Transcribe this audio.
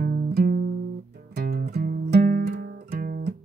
(no speech)